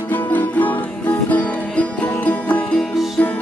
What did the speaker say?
My elation.